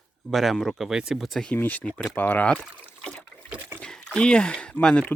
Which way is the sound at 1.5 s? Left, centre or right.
Left.